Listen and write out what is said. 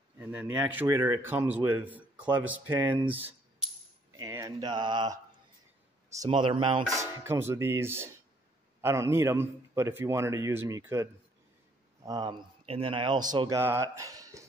And then the actuator, it comes with clevis pins and some other mounts. It comes with these. I don't need them, but if you wanted to use them, you could. And then I also got